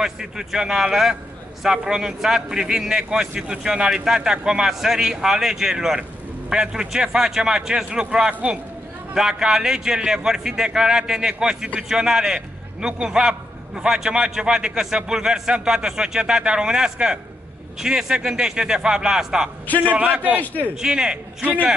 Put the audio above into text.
Constituțională s-a pronunțat privind neconstituționalitatea comasării alegerilor. Pentru ce facem acest lucru acum? Dacă alegerile vor fi declarate neconstituționale, nu cumva nu facem altceva decât să bulversăm toată societatea românească? Cine se gândește de fapt la asta? Cine plătește? Cine? Ciucă?